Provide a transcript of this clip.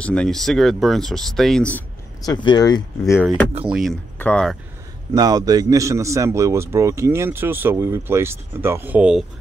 Isn't any cigarette burns or stains. It's a very, very clean car. Now, the ignition assembly was broken into, so we replaced the whole